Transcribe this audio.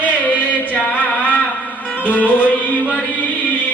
च्या डोईवरी.